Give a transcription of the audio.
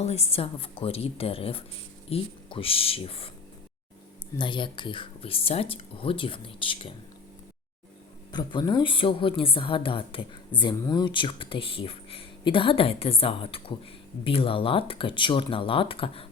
В корі дерев і кущів, на яких висять годівнички. Пропоную сьогодні загадати зимуючих птахів. Відгадайте загадку: біла латка, чорна латка.